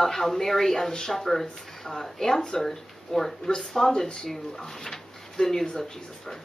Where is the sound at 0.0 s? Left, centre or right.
Centre.